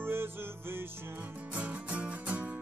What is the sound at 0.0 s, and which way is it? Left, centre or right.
Music, right.